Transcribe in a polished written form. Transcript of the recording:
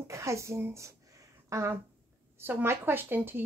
Cousins. So my question to